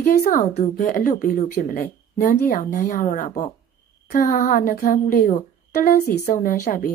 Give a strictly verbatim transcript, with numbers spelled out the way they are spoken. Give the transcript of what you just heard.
ဒီကိစ္စကိုသူဘယ်အလွတ်ပေးလို့ဖြစ်မလဲ။နမ်းပြအောင်နမ်းရတော့တာပေါ့။ခန်ဟာဟာနှကန်းဘူးလေးကိုတလက်စီစုံနှမ်းရှိုက်ပြီး။